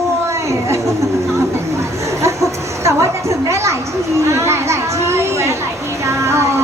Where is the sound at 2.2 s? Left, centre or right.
Right.